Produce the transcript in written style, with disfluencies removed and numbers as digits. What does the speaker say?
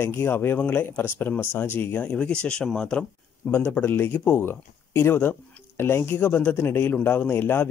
ലൈംഗിക അവയവങ്ങളെ പരസ്പരം മസാജ് ചെയ്യുക. ഇവയ്ക്ക് ശേഷം മാത്രം ബന്ധപ്പെടലിലേക്ക് പോവുക. 20. ലൈംഗിക ബന്ധത്തിനിടയിൽ ഉണ്ടാകുന്ന എല്ലാ